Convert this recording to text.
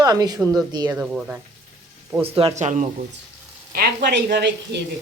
আমি সুন্দর দিয়ে দেবো ওরা পোস্ত আর চালমগজ। একবার এইভাবে খেয়ে দেখ।